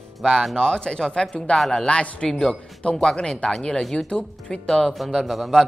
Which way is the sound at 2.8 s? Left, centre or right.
Left.